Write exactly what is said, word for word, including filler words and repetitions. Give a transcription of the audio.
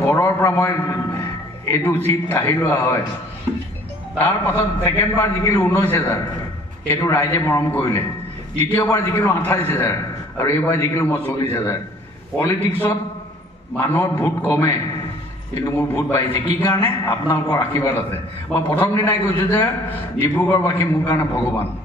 ঘৰৰ পৰা মই এইটো চিট কাঢ়ি লোৱা হয়। তাৰ পাছত ছেকেণ্ডবাৰ জিকিলোঁ ঊনৈছ হাজাৰ, সেইটো ৰাইজে মৰম কৰিলে। দ্বিতীয়বাৰ জিকিলোঁ আঠাইছ হাজাৰ আৰু এইবাৰ জিকিলোঁ মই চল্লিছ হাজাৰ। পলিটিক্সত মানুহৰ ভোট কমে, কিন্তু মোৰ ভোট বাঢ়িছে। কি কাৰণে? আপোনালোকৰ আশীৰ্বাদ আছে। মই প্ৰথম দিনাই কৈছোঁ যে ডিব্ৰুগড়বাসী মোৰ কাৰণে ভগৱান।